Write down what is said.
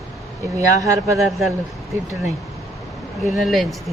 ఇవి ఆహార పదార్థాలు తింటున్నాయి గిన్నెలో.